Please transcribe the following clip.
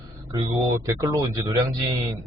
그리고 댓글로 이제 노량진